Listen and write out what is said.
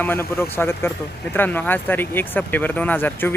मनपूर्वक स्वागत करतो. मित्रांनो, आज तारीख 1 सप्टेंबर 2024.